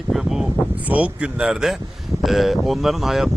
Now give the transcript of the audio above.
Ve bu soğuk günlerde onların hayat.